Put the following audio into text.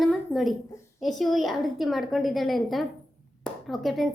ನೋಡಿ ಯಶು ಯಾವ ರೀತಿ ಮಾಡ್ಕೊಂಡಿದ್ದಾಳೆ ಅಂತ. Okay friends.